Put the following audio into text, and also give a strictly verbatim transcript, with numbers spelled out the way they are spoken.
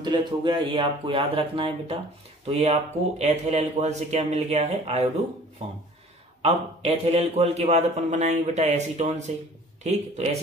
संतुलित हो गया, ये आपको याद रखना है बेटा। तो ये आपको एथिल अल्कोहल से क्या मिल गया है, आयोडोफॉर्म। अब एथिल अल्कोहल के बाद अपन बनाएंगे बेटा एसीटोन से, ठीक। तो।